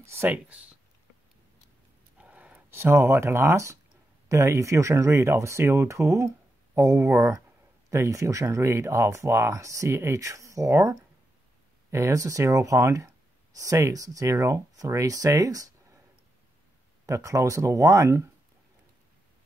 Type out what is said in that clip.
6. So at last, the effusion rate of CO2 over the effusion rate of CH4 is 0.6036. The closest one.